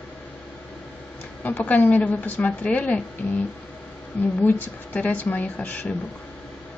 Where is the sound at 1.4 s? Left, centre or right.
Centre.